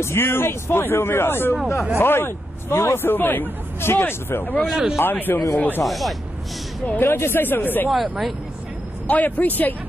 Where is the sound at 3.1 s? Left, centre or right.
Left.